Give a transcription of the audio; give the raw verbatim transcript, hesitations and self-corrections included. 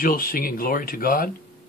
Singing Glory to God.